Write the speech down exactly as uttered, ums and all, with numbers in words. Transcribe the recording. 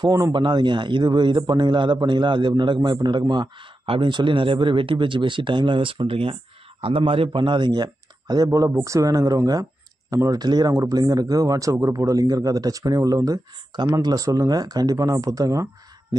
ஃபோனும் பண்ணாதீங்க. இது இதை பண்ணுவீங்களா, அதை பண்ணுவீங்களா, அது நடக்குமா, இப்போ நடக்குமா அப்படின்னு சொல்லி நிறைய பேர் வெட்டி பேச்சு பேசி டைம்லாம் வேஸ்ட் பண்ணுறீங்க. அந்த மாதிரி பண்ணாதீங்க. அதே போல் புக்ஸ் வேணுங்கிறவங்க நம்மளோட Telegram group link இருக்குது, வாட்ஸ்அப் குரூப்போட லிங்க் இருக்குது. அதை டச் பண்ணி உள்ளே வந்து கமெண்ட்டில் சொல்லுங்கள். கண்டிப்பாக நான் புத்தகம்.